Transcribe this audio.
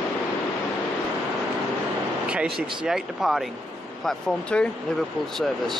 K68 departing. Platform 2, Liverpool service.